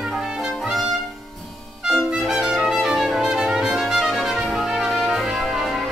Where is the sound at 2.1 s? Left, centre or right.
Centre.